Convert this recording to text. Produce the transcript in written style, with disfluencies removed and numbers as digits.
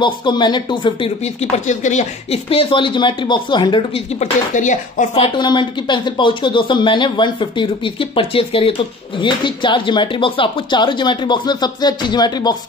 Box को मैंने 250 rupees की परचेज करी है। स्पेस वाली ज्योमेट्री बॉक्स को 100 रुपीज की परचेज करी है और फाइव टूर्नामेंट की पेंसिल पाउच को दोस्तों मैंने 150 रुपीज की परचेज करी है। तो ये थी चार ज्योमेट्री बॉक्स। आपको चारों ज्योमेट्री बॉक्स में सबसे अच्छी ज्योमेट्री बॉक्स।